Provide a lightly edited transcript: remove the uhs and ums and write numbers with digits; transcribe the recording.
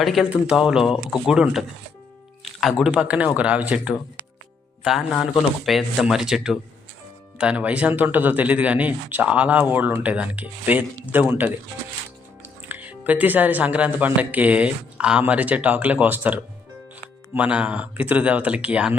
బడికి వెళ్తున్న తోవలో ఒక గుడి ఉంటుంది. ఆ గుడి పక్కనే ఒక రావి చెట్టు, దాన్ని ఆనుకొని ఒక పెద్ద మర్రి చెట్టు. దాని వయసు ఎంత ఉంటుందో తెలియదు కానీ చాలా ఓళ్ళు ఉంటాయి దానికి, పెద్దగా ఉంటుంది. ప్రతిసారి సంక్రాంతి పండగకి ఆ మర్రి చెట్టు ఆకులే కోస్తారు మన పితృదేవతలకి అన్నం.